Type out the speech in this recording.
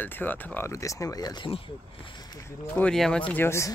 थियो अथवा अरू देश नै भइहाल्थ्यो नि। कोरियामा चाहिँ जे होस्।